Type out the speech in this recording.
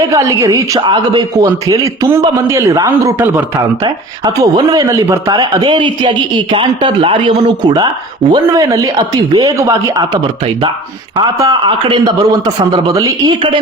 ಅಲ್ಲಿಗೆ ರೀಚ್ ಆಗಬೇಕು ಅಂತ ಹೇಳಿ ತುಂಬಾ ಮಂದಿ ಅಲ್ಲಿ ರಾಂಗ್ ರೂಟ್ ಅಲ್ಲಿ ಬರ್ತಾರಂತೆ ಅಥವಾ ಒನ್ ವೇ ನಲ್ಲಿ ಬರ್ತಾರೆ. ಅದೇ ರೀತಿಯಾಗಿ ಈ ಕ್ಯಾಂಟರ್ ಲಾರಿಯವನು ಕೂಡ ಒನ್ ವೇ ನಲ್ಲಿ ಅತಿ ವೇಗವಾಗಿ ಆತ ಬರ್ತಾ ಇದ್ದ. ಆತ ಆ ಕಡೆಯಿಂದ ಬರುವಂತ ಸಂದರ್ಭದಲ್ಲಿ ಈ ಕಡೆ.